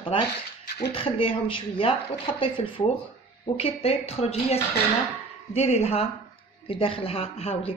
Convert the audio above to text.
خطرات وتخليهم شوية وتحطيه في ال four، وكي طيب تخرج هي سخونة، ديري لها في داخلها هاوليك.